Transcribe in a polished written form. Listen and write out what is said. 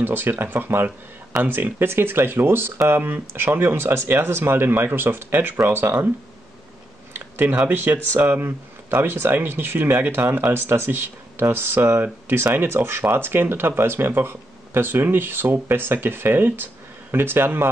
Interessiert, einfach mal ansehen. Jetzt geht's gleich los. Schauen wir uns als erstes mal den Microsoft Edge Browser an. Den habe ich jetzt, da habe ich jetzt eigentlich nicht viel mehr getan, als dass ich das Design jetzt auf schwarz geändert habe, weil es mir einfach persönlich so besser gefällt. Und jetzt werden